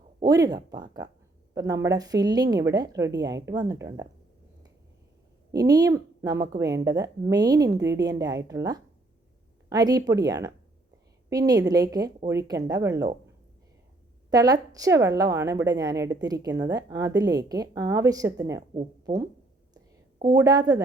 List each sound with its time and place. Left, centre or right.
0.2 s a woman's voice: centre
5.5 s a woman's voice: centre
14.3 s a woman's voice: centre
20.2 s a woman's voice: centre